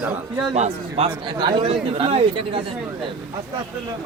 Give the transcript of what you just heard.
পাঁচ পাঁচ রানিং করতে হবে, রানিং কেটে কেটে করতে হবে।